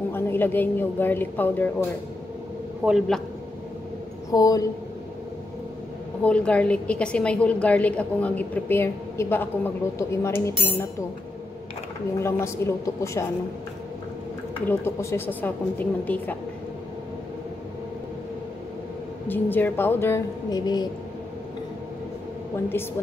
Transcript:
Kung ano ilagay niyo, garlic powder or whole garlic. Eh, kasi may whole garlic ako nga gi-prepare. Iba ako magluto. I-marinate muna to. Yung lamas, iluto ko siya, ano. Iluto ko siya sa kunting mantika. Ginger powder, maybe 1 teaspoon.